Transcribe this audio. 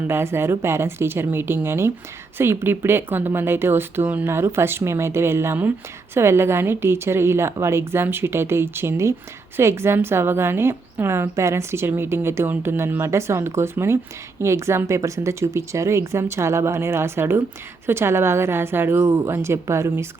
రాశారు, parents teacher meeting అని. So ఇప్పుడిప్పుడే కొంతమంది అయితే వస్తూ ఉన్నారు. ఫస్ట్ మేమైతే వెళ్ళాము. సో వెళ్ళగానే టీచర్ ఇలా వాడి ఎగ్జామ్ షీట్ అయితే ఇచ్చింది. సో ఎగ్జామ్స్ అవ్వగానే parents teacher meeting అయితే ఉంటుందన్నమాట. సో అందుకోసమని ఇంక ఎగ్జామ్ పేపర్స్ అంతా చూపించారు. ఎగ్జామ్ చాలా బాగానే రాశాడు. సో చాలా బాగా రాశాడు అని చెప్పారు మిస్.